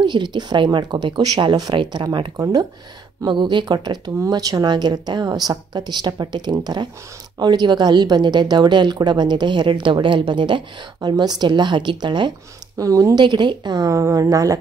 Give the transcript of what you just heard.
ಈ ರೀತಿ ಫ್ರೈ ಮಾಡ್ಕೋಬೇಕು. ಶಾಲೋ ಫ್ರೈ ಥರ ಮಾಡಿಕೊಂಡು ಮಗುಗೆ ಕೊಟ್ಟರೆ ತುಂಬ ಚೆನ್ನಾಗಿರುತ್ತೆ, ಸಖತ್ ಇಷ್ಟಪಟ್ಟು ತಿಂತಾರೆ. ಅವಳಿಗೆ ಇವಾಗ ಅಲ್ಲಿ ಬಂದಿದೆ, ದವಡೆ ಅಲ್ಲಿ ಕೂಡ ಬಂದಿದೆ, ಎರಡು ದವಡೆ ಅಲ್ಲಿ ಬಂದಿದೆ. ಆಲ್ಮೋಸ್ಟ್ ಎಲ್ಲ ಹಗಿತಾಳೆ. ಮುಂದೆಗಡೆ 4.